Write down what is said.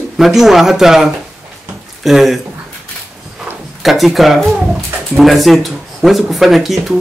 Najua hata katika mila zetu huwezi kufanya kitu.